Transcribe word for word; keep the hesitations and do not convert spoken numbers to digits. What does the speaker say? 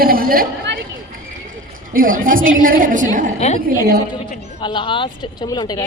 అందరూ ఇగో ఫస్ట్ నేను నిన్ను అడుగుతా క్వశ్చన్. ఎందుకు ఫీల్ అయ్యావు? ఆ లాస్ట్ చెంబులు ఉంటాయి.